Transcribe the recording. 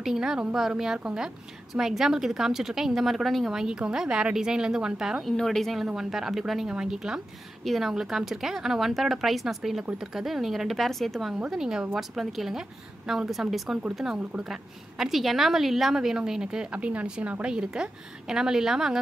போட்டிங்கன்னா ரொம்ப அருமையாக இருக்குங்க. சும்மா எக்ஸாம்பிளுக்கு இது காமிச்சிட்ருக்கேன். இந்த மாதிரி கூட நீங்கள் வாங்கிக்கோங்க. வேறு டிசைன்லேருந்து ஒன் பேரும் இன்னொரு டிசைன்லேருந்து ஒன் பேர் அப்படி கூட நீங்கள் வாங்கிக்கலாம். இது நான் உங்களுக்கு காமிச்சிருக்கேன். ஆனால் ஒன் பேரோட ப்ரைஸ் நான் ஸ்க்ரீனில் கொடுத்துருக்காது. நீங்கள் ரெண்டு பேர் சேர்த்து வாங்கும்போது நீங்கள் வாட்ஸ்அப்பில் வந்து கேளுங்க, நான் உங்களுக்கு சம் டிஸ்கவுண்ட் கொடுத்து நான் உங்களுக்கு கொடுக்குறேன். அடுத்து எனாமல் இல்லாமல் வேணுங்க எனக்கு அப்படின்னு நினச்சிங்கன்னா கூட இருக்குது. எனாமல் இல்லாமல்.